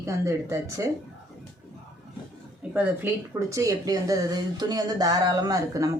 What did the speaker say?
வந்து எடுத்தாச்சு. இப்போ அதை ஃப்ளீட் பிடிச்சி எப்படி வந்து அது துணி வந்து தாராளமாக இருக்குது. நம்ம.